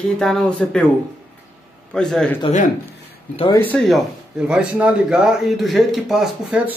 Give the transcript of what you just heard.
Aqui tá no CPU. Pois é, gente, tá vendo? Então é isso aí, ó. Ele vai ensinar a ligar e do jeito que passa pro ferro.